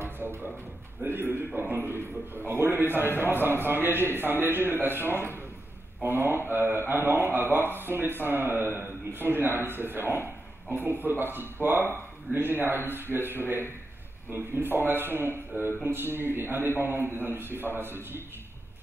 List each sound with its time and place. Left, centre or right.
0.0 s music: right
1.0 s a man's voice: right
11.6 s speech: right
12.3 s a man's voice: right